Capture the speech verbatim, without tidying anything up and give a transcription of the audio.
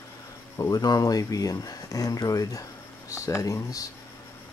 What would normally be in Android settings.